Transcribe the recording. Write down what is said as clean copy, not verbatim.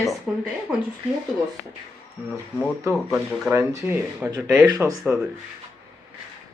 వేసుకుంటే కొంచెం స్మూత్గా వస్తుంది. స్మూత్, కొంచెం క్రంచి, కొంచెం టేస్ట్ వస్తుంది.